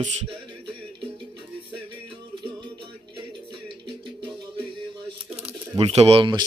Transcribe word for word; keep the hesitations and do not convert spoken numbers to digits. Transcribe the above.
Bluetooth'a bağlanmak.